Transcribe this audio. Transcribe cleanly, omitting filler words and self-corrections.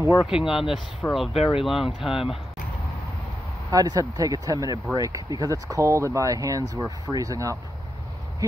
Working on this for a very long time. I just had to take a 10-minute break because it's cold and my hands were freezing up.